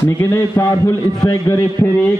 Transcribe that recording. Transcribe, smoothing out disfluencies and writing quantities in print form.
निकै नै powerful strike गरी फेरि।